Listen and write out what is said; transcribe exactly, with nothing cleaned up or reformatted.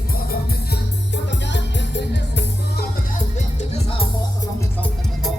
บ่ต้องยานบ่ต้องยานเรื่องอื่นเด้อบ่ต้องยานเรื่องอื่นเด้อสาวบ่ต้องเรื่องสองกันเขา